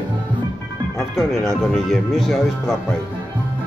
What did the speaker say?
Αυτό είναι να τον γεμίσει, να δεις που θα πάει.